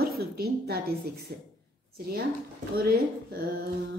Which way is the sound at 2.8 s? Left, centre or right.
Right.